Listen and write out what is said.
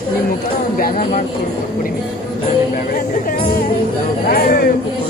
ನಿಮ್ಮ ಮುಖ ಒಂದು ಬ್ಯಾನರ್ ಮಾಡ್ಕೊಡಿ.